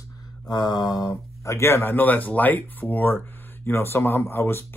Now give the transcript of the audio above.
Again, I know that's light for, you know, some I was